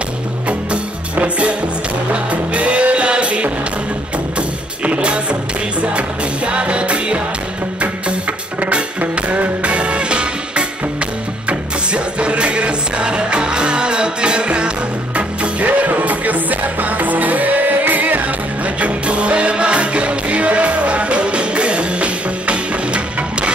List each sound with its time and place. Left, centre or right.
0.5 s music: right
15.1 s music: right
18.8 s music: right